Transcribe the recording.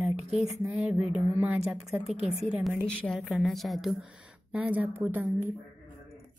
ठीक है, इस नए वीडियो में मैं आज आपके साथ एक ऐसी रेमेडी शेयर करना चाहती हूँ। मैं आज आपको बताऊँगी।